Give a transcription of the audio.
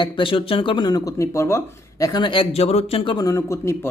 এক পেশে উচ্চারণ করবো, নুন কুতনি পড়ব। এখানে এক জবর উচ্চারণ করবো, নুন কুতনি পড়ব।